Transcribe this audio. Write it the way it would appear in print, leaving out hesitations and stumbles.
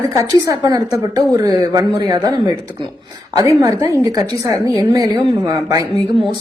அது கட்சி சார்பா நடத்தப்பட்ட ஒரு வன்முறையா தான் நம்ம எடுத்துக்கணும். அதே மாதிரிதான் இங்க கட்சி சார்ந்து என் மேலேயும் மிக மோச.